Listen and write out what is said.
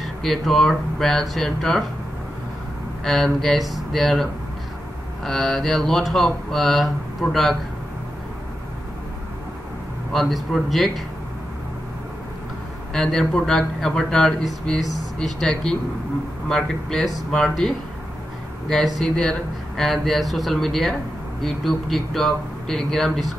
creator, brand center, and guys, there are a lot of product on this project, and their product avatar, space, stacking, marketplace, party. Guys, see there, and their social media, YouTube, TikTok, Telegram, Discord.